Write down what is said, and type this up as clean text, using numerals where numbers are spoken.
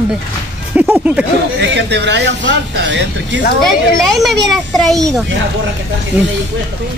Es que el de Brian falta, entre 15 El Play me hubieras traído.